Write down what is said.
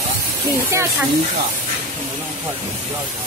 你现在才停一下，没那么快，不要。